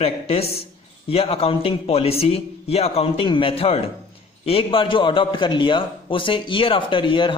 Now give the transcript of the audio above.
Practice या accounting policy या accounting method एक बार जो अडॉप्ट कर लिया उसे year after year.